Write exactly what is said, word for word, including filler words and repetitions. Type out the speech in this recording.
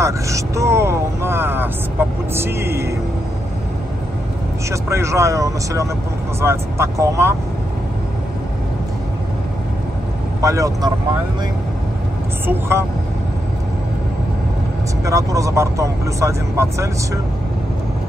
Так, что у нас по пути? Сейчас проезжаю населенный пункт, называется Такома. Полет нормальный, сухо. Температура за бортом плюс один по Цельсию.